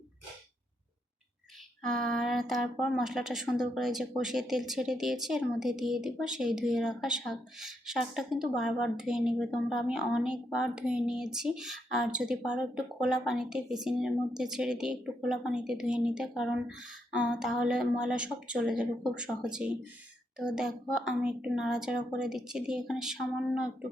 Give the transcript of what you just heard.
আর তারপর মশলাটা সুন্দর করে যে কষিয়ে তেল ছেড়ে দিয়েছি, এর মধ্যে দিয়ে দিব সেই ধুয়ে রাখা শাক। শাকটা কিন্তু বারবার ধুয়ে নেবে তোমরা, আমি অনেকবার ধুয়ে নিয়েছি। আর যদি পারো একটু খোলা পানিতে বেসিনের মধ্যে ছেড়ে দিয়ে একটু খোলা পানিতে ধুয়ে নিতে, কারণ তাহলে ময়লা সব চলে যাবে খুব সহজেই। তো দেখো আমি একটু নাড়াচাড়া করে দিচ্ছি, দিয়ে এখানে সামান্য একটু।